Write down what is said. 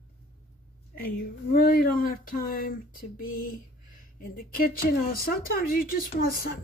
And you really don't have time to be in the kitchen, or sometimes you just want something.